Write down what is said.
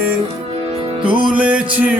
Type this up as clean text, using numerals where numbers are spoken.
তুলেছি।